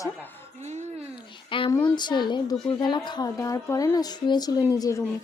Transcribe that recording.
এমন ছেলে দুপুরবেলা খাওয়া দাওয়ার পরে না শুয়েছিল নিজের রুমে।